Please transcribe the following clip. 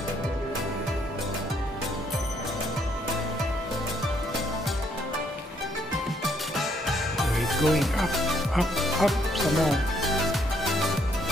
We're going up, up, up some more.